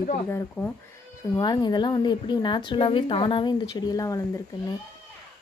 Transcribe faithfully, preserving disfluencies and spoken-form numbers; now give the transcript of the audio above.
இப்படி தான் இருக்கும். ஸோ இங்கே பாருங்க, இதெல்லாம் வந்து எப்படி நேச்சுரலாகவே தானாகவே இந்த செடியெல்லாம் வளர்ந்துருக்குன்னு.